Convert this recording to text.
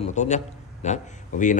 Là tốt nhất. Đấy, bởi vì.